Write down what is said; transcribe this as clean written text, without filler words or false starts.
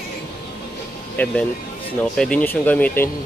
Events, no? Pwede nyo siyang gamitin.